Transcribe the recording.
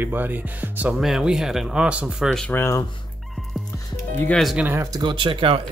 Everybody. So man, we had an awesome first round. You guys are gonna have to go check out